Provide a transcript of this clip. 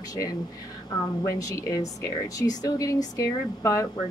When she is scared. She's still getting scared, but we're